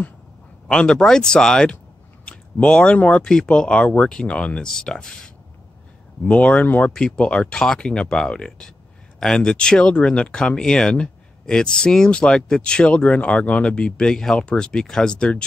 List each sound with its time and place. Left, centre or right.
0.7 s speech: centre